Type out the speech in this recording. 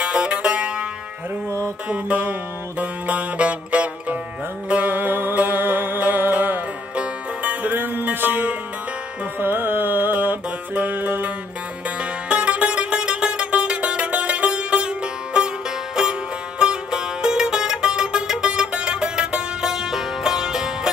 Perva kılmadım birinci muhabbetim.